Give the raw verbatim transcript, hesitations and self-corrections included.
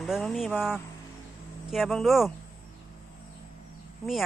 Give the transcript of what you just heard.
เบิ่งมันมีบ่ เคลียร์เบิ่งดู มี